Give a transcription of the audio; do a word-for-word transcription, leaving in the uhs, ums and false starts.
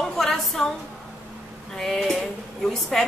Coração. É, eu espero.